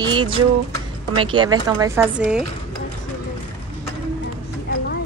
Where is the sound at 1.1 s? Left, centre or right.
Centre.